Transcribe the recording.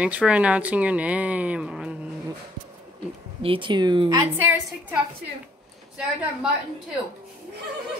Thanks for announcing your name on YouTube. And Sarah's TikTok too. Sarah.Martin 2.